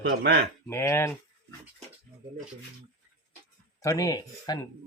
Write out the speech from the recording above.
เพิ่มมา แมน เท่านี้ขั้น